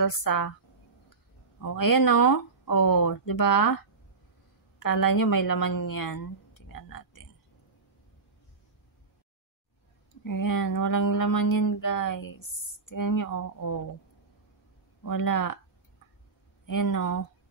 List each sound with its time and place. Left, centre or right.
0.0 s speech: left
1.6 s speech: left
4.8 s speech: left
6.7 s a sound: left
10.2 s speech: left
15.0 s speech: left
16.6 s speech: left